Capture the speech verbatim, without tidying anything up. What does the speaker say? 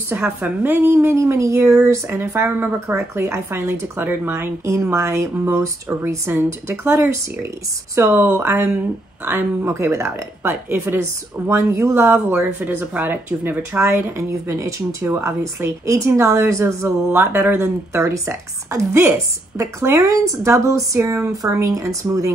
To have for many, many, many years, and if I remember correctly, I finally decluttered mine in my most recent declutter series. So I'm I'm okay without it. But if it is one you love, or if it is a product you've never tried and you've been itching to, obviously eighteen dollars is a lot better than thirty-six dollars. This, the Clarins Double Serum Firming and Smoothing.